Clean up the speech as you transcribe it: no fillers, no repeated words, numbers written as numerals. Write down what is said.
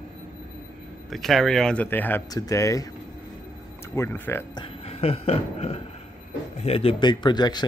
The carry-ons that they have today wouldn't fit. You had your big projection.